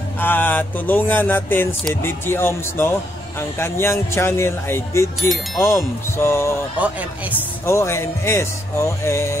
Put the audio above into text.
Tulungan natin si DJ Oms, no? Ang kanyang channel ay DJ Oms. So OMS. OMS. O.